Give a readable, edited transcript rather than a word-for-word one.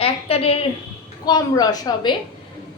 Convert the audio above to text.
একটারের কম রস হবে।